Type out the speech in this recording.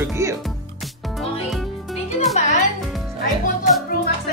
Gift. Okay. Thank you naman. iPhone 12 Pro Max.